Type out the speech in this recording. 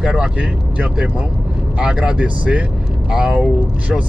Quero aqui, de antemão, agradecer ao José.